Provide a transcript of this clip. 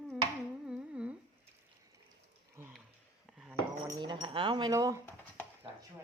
อาหารน้องวันนี้นะคะ เอ้าไมโล อยากช่วย